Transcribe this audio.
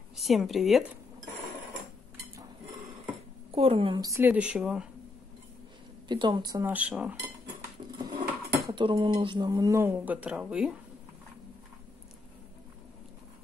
Всем привет! Кормим следующего питомца нашего, которому нужно много травы.